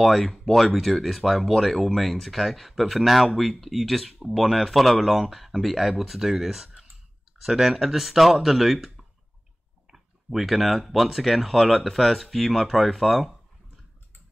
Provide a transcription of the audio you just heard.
Why we do it this way and what it all means, okay? But for now, you just want to follow along and be able to do this. So then at the start of the loop, we're going to once again highlight the first view my profile.